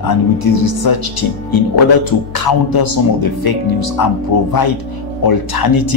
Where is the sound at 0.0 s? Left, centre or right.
Left.